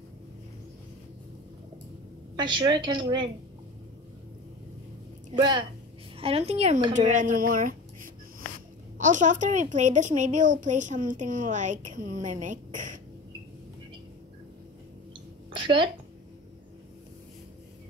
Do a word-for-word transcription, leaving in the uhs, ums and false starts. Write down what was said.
I sure I can win. Bruh. I don't think you're a murderer anymore. Also, after we play this, maybe we'll play something like Mimic. Good.